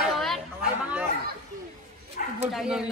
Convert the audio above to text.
Ahí van a ver.